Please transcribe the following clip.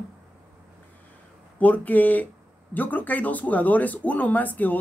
Porque yo creo que hay dos jugadores, uno más que otro.